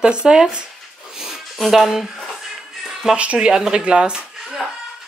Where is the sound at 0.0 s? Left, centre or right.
Centre.